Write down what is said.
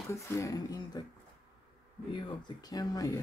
Focus here and in the view of the camera. Yes.